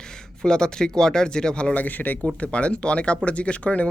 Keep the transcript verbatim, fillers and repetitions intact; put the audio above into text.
ফুলাতা three quarter, যেটা ভালো লাগে সেটাই করতে পারেন। তো অনেক কাপড় জিজ্ঞেস করেন।